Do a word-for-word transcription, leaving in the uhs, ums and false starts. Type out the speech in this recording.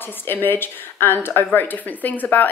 Artist image, and I wrote different things about